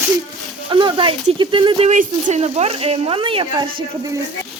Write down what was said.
А ну дай, тільки ти не дивись на цей набор. Можна я перший подивлюсь?